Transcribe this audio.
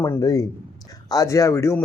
मंडळी, आज या व्हिडिओ.